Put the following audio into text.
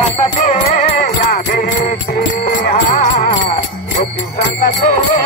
या भेटी, गोपी संताचे.